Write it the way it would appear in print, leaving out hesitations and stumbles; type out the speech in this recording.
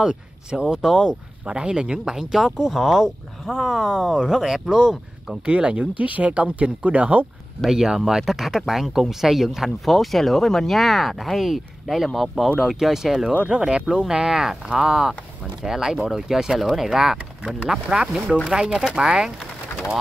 Xe ô tô. Và đây là những bạn chó cứu hộ. Đó, rất đẹp luôn. Còn kia là những chiếc xe công trình của The Hulk. Bây giờ mời tất cả các bạn cùng xây dựng thành phố xe lửa với mình nha. Đây là một bộ đồ chơi xe lửa rất là đẹp luôn nè. Đó, mình sẽ lấy bộ đồ chơi xe lửa này ra, mình lắp ráp những đường ray nha các bạn.